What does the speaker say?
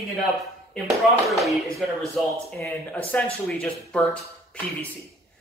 It up improperly is going to result in essentially just burnt PVC.